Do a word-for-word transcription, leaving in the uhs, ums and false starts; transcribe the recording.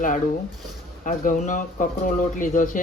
લાડુ. આ ઘઉંનો કકરો લોટ લીધો છે.